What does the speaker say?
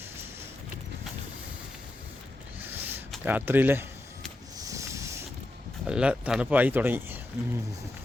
രാത്രിയിലെ നല്ല തണുപ്പായി തുടങ്ങി.